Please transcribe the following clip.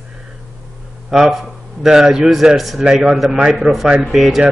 of the users, like on the my profile page or